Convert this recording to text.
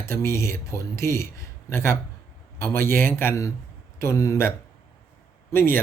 จะมีเหตุผลที่นะครับเอามาแย้งกันจนแบบ ไม่มี